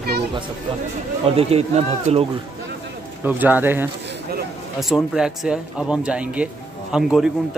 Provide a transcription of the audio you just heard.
लोगों का सबका। और देखिए इतने भक्त लोग जा रहे हैं। सोनप्रयाग से अब हम जाएंगे, हम गौरीकुंड।